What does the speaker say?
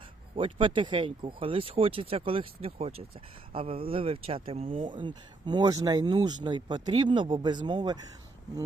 Хоч потихеньку, колись хочеться, колись не хочеться. Але вивчати можна і нужно, і потрібно, бо без мови.